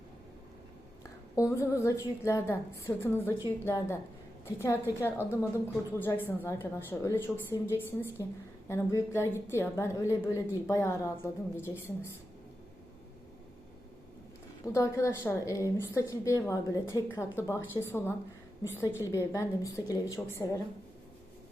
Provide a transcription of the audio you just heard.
Omzunuzdaki yüklerden, sırtınızdaki yüklerden teker teker adım adım kurtulacaksınız arkadaşlar. Öyle çok sevineceksiniz ki yani bu yükler gitti ya, ben öyle böyle değil bayağı rahatladım diyeceksiniz. Burada arkadaşlar müstakil bir ev var, böyle tek katlı bahçesi olan müstakil bir ev. Ben de müstakil evi çok severim.